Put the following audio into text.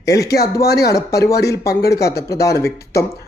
LK അദ്വാനിയാണ് പരിപാടിയിൽ പങ്കെടുക്കാത്ത പ്രധാന വ്യക്തിത്വം.